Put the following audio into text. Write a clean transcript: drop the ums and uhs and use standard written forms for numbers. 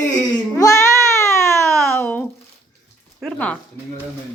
Wow! തീർന്നോ?